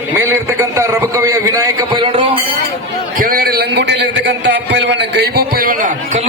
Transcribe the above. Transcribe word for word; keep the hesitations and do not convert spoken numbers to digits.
ಮೇಲಿರ್ತಕ್ಕಂಥ ರಬಕವಿಯ ವಿನಾಯಕ ಪೈಲ್ವಾನರು, ಕೆಳಗಡೆ ಲಂಗುಟಿಯಲ್ಲಿ ಇರ್ತಕ್ಕಂಥ ಪೈಲ್ವಾನ ಗೈಬು ಪೈಲ್ವಾನ ಕಲ್ಲು.